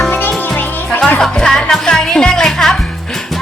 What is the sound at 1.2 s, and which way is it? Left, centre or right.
Speech, centre.